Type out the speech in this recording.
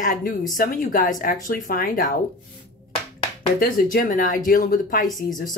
Bad news. Some of you guys actually find out that there's a Gemini dealing with a Pisces or